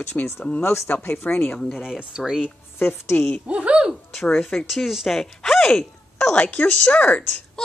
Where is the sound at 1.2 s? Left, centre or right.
Left.